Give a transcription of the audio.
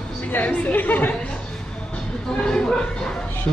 Меняемся.